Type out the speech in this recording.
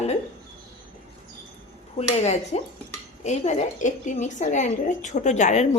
ফুলে গেছে। এইবারে একটি মিক্সার গ্রাইন্ডারের ছোট জারের।